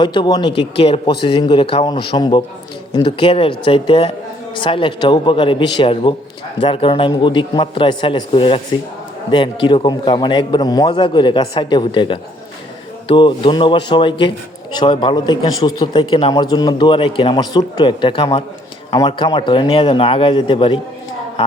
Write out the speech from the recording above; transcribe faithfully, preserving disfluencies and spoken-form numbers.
হয়তো অনেকে care processing করে খাওয়ানো সম্ভব, কিন্তু কেয়ারের চাইতে সাইলেক্সটা উপকারে বেশি আসবো, যার কারণে আমি অধিক মাত্রায় সাইলেক্স করে রাখছি। দেখেন কীরকম কা মানে একবারে মজা করে কা সাইটে ফুটে কা। তো ধন্যবাদ সবাইকে, সবাই ভালো থাকেন, সুস্থ থাকেন, আমার জন্য দোয়া রাখেন। আমার ছোট্ট একটা খামার, আমার খামারটা নিয়ে যেন আগায় যেতে পারি।